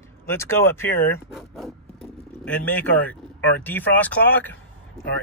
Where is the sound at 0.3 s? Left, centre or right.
Centre.